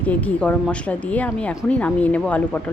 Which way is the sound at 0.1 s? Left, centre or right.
Centre.